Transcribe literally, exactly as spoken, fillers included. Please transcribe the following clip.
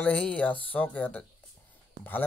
পালেহি। এয়া চাওক, ইয়াতে ভালে।